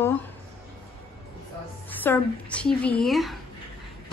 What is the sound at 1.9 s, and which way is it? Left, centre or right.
Speech, centre.